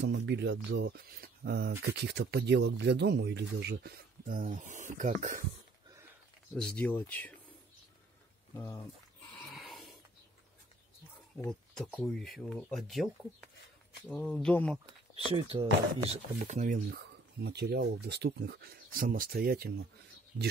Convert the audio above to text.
Автомобиля до каких-то поделок для дома или даже как сделать вот такую отделку дома. Все это из обыкновенных материалов, доступных самостоятельно.